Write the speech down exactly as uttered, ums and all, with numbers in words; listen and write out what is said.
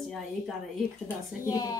Yeah, ये कर एक दस।